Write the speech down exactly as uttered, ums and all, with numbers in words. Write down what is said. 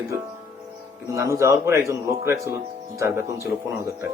কিন্তু কিন্তু নানু যাওয়ার পরে একজন লোক রাখছিল, যার বেতন ছিল পনেরো হাজার টাকা।